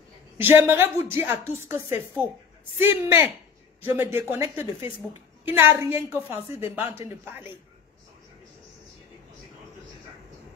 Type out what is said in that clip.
J'aimerais vous dire à tous que c'est faux. Si mais je me déconnecte de Facebook, il n'y a rien que Francis Demba en train de parler.